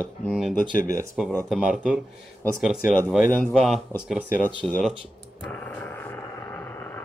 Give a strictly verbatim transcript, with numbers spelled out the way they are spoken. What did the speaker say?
Do Ciebie z powrotem, Artur. Oskar Sierra dwa jeden dwa, Oskar Sierra trzy zero trzy.